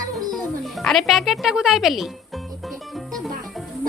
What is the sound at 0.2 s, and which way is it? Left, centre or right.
Music, right.